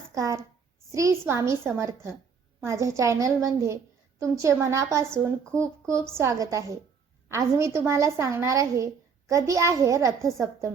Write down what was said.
नमस्कार, श्री स्वामी समर्थ. माझ्या चॅनलमध्ये तुमचे मनापासून खूप खूप स्वागत आहे. आज मी तुम्हाला सांगणार आहे कधी आहे रथसप्तमी.